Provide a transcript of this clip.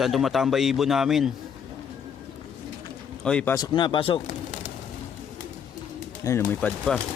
Saan tumatambay ibon namin? Oy, pasok na, pasok. Ay, lumipad pa.